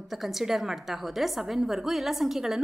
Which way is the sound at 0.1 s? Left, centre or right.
Centre.